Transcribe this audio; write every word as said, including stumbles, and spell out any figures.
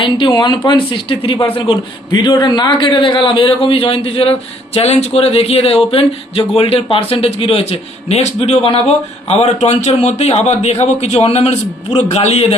Ninety one point sixty three percent gold. ভিডিওটা না কেটে দেখালাম, এরকমই জয়ন্তী জুয়েলার্স চ্যালেঞ্জ করে দেখিয়ে দেয় ওপেন যে গোল্ডের পার্সেন্টেজ কী রয়েছে। নেক্সট ভিডিও বানাবো আবার টঞ্চের মধ্যেই, আবার দেখাবো কিছু অর্নামেন্টস পুরো গালিয়ে।